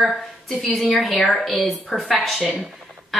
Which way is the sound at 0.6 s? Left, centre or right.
Centre.